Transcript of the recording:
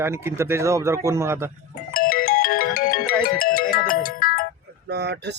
आणखीन तर त्याची जबाबदार कोण मग आता? आहे सर, काही ना. ठस.